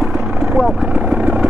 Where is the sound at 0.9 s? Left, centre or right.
Right.